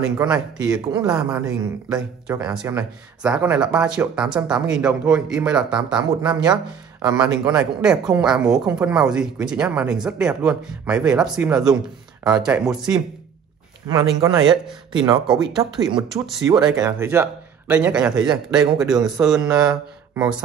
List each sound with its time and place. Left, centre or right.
0.0 s speech: centre
14.4 s speech: centre
14.9 s speech: centre
15.2 s speech: centre